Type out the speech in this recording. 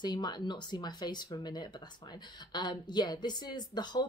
So you might not see my face for a minute, but that's fine. Yeah, this is the whole